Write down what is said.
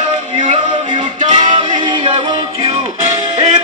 Love you, darling, I want you.